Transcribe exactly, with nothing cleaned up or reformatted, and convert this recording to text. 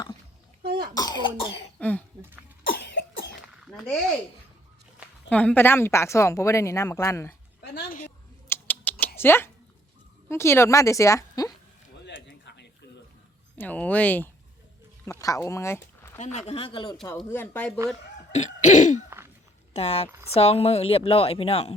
เฮ้ยอะมันโกนเลย อืม นั่นเด้ โอ้ยมันไปน้ำอยู่ปากซองเพราะว่าได้นี่น้ำมักลั่นน่ะ ไปน้ำอยู่ เสือมันขี่รถมาแต่เสือหึโอ้ยมักเถามึงเอ้ย ท่านน่ะก็หากระโดดเขาเฮือนไปเบิด ตากซองมือเรียบร้อยพี่น้อง